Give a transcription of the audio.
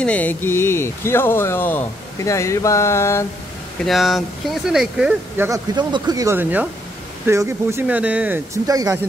애기 귀여워요. 그냥 일반 그냥 킹스네이크? 약간 그 정도 크기거든요. 근데 여기 보시면은 짐짝이 가시나요?